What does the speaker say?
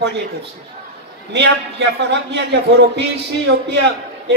Αντιπολίτευσης. Μια διαφοροποίηση η οποία